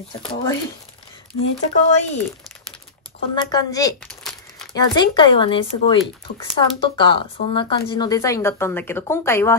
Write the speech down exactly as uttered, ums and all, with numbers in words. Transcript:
めっちゃ可愛い。めっちゃ可愛い。こんな感じ。いや、前回はね、すごい特産とか、そんな感じのデザインだったんだけど、今回は。